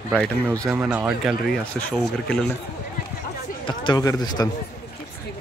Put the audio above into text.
Brighton museum आणि art gallery असं show वगैरे केलेलं आहे. तख्ते वगैरे दिसतात.